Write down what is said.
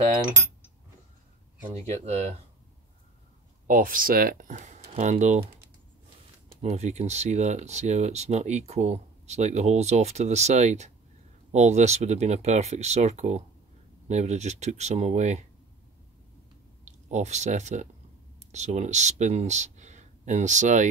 10, and you get the offset handle. I don't know if you can see that, see how it's not equal. It's like the hole's off to the side. All this would have been a perfect circle, and they would have just took some away, offset it, so when it spins inside.